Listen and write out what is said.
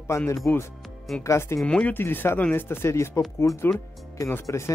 Panel Bus, un casting muy utilizado en estas series pop culture que nos presenta.